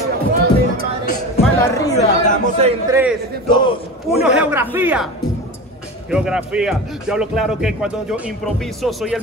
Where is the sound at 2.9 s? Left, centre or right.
Centre.